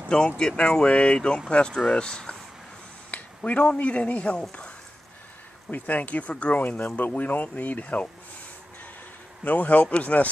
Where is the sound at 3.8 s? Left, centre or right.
Left.